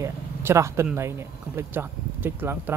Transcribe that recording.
ច្រោះទិន្នន័យនេះកុំភ្លេចចោះចុចឡើងត្រង់។